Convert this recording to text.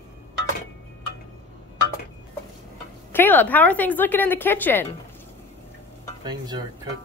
Caleb, how are things looking in the kitchen? Things are cooked.